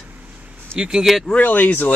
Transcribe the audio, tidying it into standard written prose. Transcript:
You can get real easily.